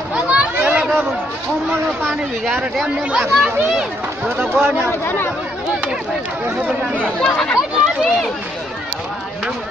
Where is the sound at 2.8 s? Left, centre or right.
Centre.